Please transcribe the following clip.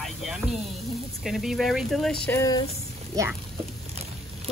Yummy. It's gonna be very delicious. Yeah.